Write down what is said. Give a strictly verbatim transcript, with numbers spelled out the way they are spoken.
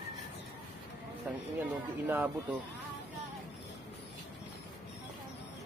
Tang ina, no, di inabot oh.